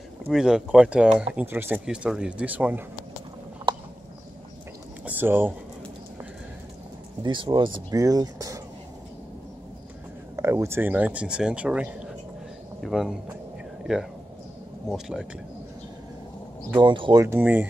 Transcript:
With a quite interesting history is this one. So this was built, I would say, 19th century, even, yeah, most likely. Don't hold me.